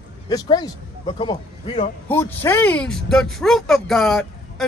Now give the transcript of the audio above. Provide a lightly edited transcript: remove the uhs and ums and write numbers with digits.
It's crazy. But come on, read on. Who changed the truth of God.